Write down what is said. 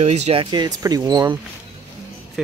Billy's jacket, it's pretty warm.